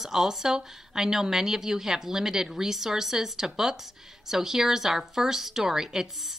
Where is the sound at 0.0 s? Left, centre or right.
Centre.